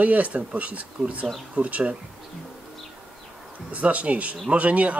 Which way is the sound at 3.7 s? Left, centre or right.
Right.